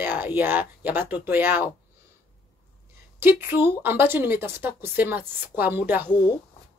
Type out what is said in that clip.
ya batoto yao. Kitu ambacho nimetafuta kusema kwa muda huu.